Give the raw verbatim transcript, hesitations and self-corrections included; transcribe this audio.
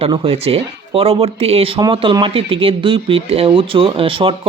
হয়েছে। পরবর্তী এই সমতল মাটি থেকে দুই ফিট উঁচু শর্ট।